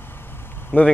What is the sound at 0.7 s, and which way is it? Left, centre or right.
Speech, left.